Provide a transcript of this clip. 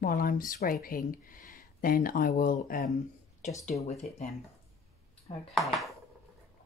while I'm scraping, then I will just deal with it then. Okay.